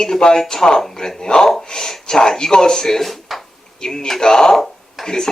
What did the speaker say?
By Tom 그랬네요. 자, 이것은 입니다. 그